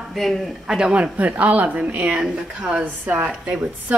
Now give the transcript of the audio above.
Then I don't want to put all of them in because they would soak.